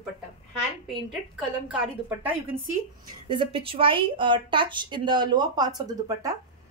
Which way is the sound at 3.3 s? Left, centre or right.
Right.